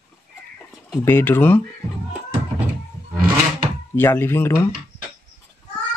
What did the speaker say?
Bedroom या living room.